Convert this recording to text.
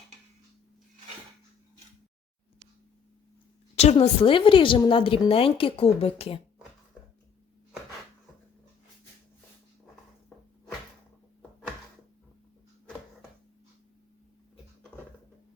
Чорнослив ріжемо на дрібненькі кубики.